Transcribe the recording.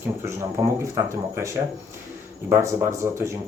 Którzy nam pomogli w tamtym okresie i bardzo, bardzo za to dziękuję.